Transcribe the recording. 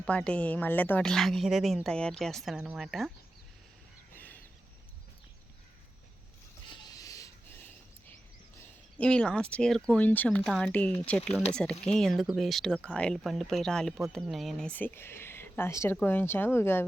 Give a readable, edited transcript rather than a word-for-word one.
పాటి మల్లె తోటలాగా అయితే దీన్ని తయారు చేస్తాను అనమాట. ఇవి లాస్ట్ ఇయర్ కొంచెం తాటి చెట్లు ఉండేసరికి ఎందుకు వేస్ట్గా కాయలు పండిపోయి రాలిపోతున్నాయి అనేసి లాస్ట్ ఇయర్ కొంచెం ఇక.